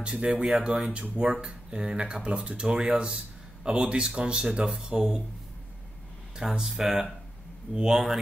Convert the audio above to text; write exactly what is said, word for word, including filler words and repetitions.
Today we are going to work in a couple of tutorials about this concept of how transfer one.